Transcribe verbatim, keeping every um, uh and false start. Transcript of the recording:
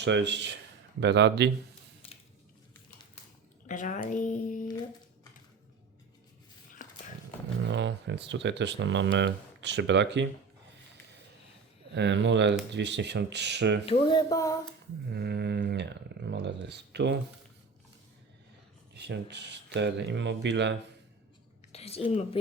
Sześć Berardi. Berardi. No, więc tutaj też no, mamy trzy braki. E, Muller dwieście pięćdziesiąt trzy. Tu chyba. Mm, Nie, Muller jest tu. pięćdziesiąt cztery Immobile. To jest Immobile.